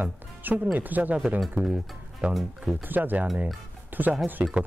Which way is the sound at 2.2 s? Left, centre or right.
Centre.